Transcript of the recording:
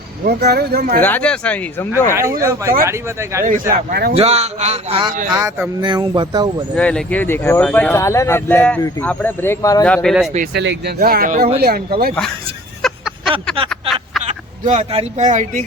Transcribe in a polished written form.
હું કરું જો મારે રાજાશાહી સમજો. ગાડી બતાય, ગાડી બતાય. મારે જો આ તમને હું બતાવું બધા. જોઈ લે કેવી દેખાય. રોડ પર ચાલે ને એટલે આ Black Beauty. આપણે બ્રેક મારવાની જરૂર જો પેલા નહીં. Special exam. જો આપણે શું લેવાનું ખબર? જો તારી પાસે.